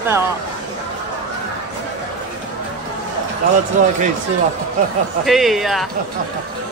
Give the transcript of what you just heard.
没有。拿了之后还可以吃吗？可以呀。